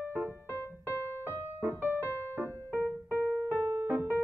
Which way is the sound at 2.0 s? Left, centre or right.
Left.